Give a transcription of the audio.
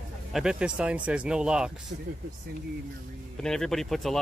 I bet this sign says no locks. Cindy Marie. But then everybody puts a lock.